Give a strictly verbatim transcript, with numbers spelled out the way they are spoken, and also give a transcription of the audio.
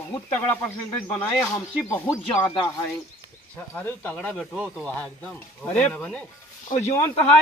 बहुत तगड़ा परसेंटेज बनाए, हमसे बहुत ज्यादा है। अच्छा, अरे तगड़ा बेटो तो वहाँ एकदम। अरे बने। और जौन तो है।